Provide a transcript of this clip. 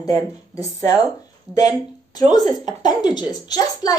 Then the cell then throws its appendages just like